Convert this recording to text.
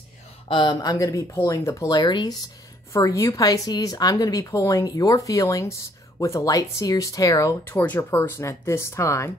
I'm going to be pulling the polarities. For you, Pisces, I'm going to be pulling your feelings with the Lightseers Tarot towards your person at this time.